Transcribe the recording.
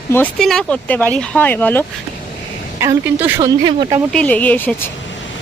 মস্তি না করতে পারি হয় বলো? এখন কিন্তু সন্ধে মোটামুটি লেগে এসেছে।